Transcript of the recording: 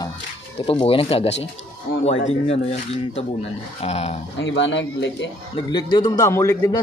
Tutubo yan nagtagas eh. Why ging ano yung ging tabunan. Ah. Ang iba nag-leak eh. Nag-leak dito damo leak di ba?